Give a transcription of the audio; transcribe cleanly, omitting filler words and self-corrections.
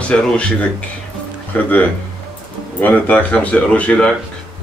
5 قروش لك، خدي. وأنا تاك 5 قروش لك.